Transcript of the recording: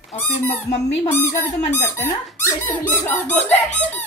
और फिर मम्मी का भी तो मन करता है ना मेरे से मिलने का, बोल।